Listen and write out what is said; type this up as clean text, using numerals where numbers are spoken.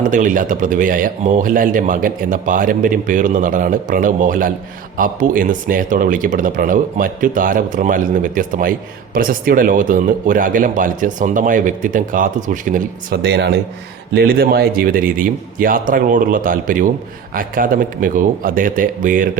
സമാനതകളില്ലാത്ത പ്രതിഭയായ മോഹൻലാലിന്റെ മകൻ എന്ന പാരമ്പര്യം പേറുന്ന നടനാണ് പ്രണവ് മോഹൻലാൽ. അപ്പു എന്ന് സ്നേഹത്തോടെ വിളിക്കപ്പെടുന്ന പ്രണവ് മറ്റു താരപുത്രന്മാരിൽ നിന്ന് വ്യത്യസ്തമായി പ്രശസ്തിയുടെ ലോകത്ത് നിന്ന് ഒരകലം പാലിച്ച് സ്വന്തമായ വ്യക്തിത്വം കാത്തു സൂക്ഷിക്കുന്നതിൽ ശ്രദ്ധേയനാണ്. ലളിതമായ ജീവിത രീതിയും യാത്രകളോടുള്ള താല്പര്യവും അക്കാദമിക് മികവും അദ്ദേഹത്തെ വേറിട്ട്.